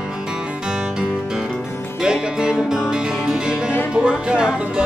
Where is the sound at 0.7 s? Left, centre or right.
Centre.